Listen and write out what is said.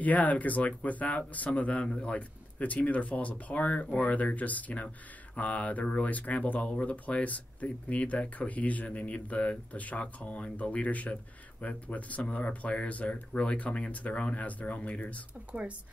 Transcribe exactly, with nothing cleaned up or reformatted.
Yeah, because like without some of them, like the team either falls apart or they're just, you know, uh, they're really scrambled all over the place. They need that cohesion. They need the, the shot calling, the leadership with, with some of our players that are really coming into their own as their own leaders. Of course.